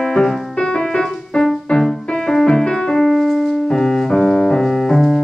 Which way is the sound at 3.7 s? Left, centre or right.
Centre.